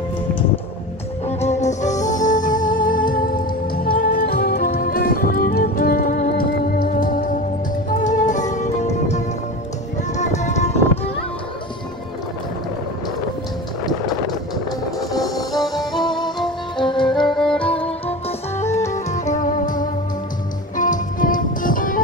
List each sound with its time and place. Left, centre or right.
1.2 s music: left
16.0 s music: centre
17.3 s music: centre
18.7 s music: centre
19.0 s music: left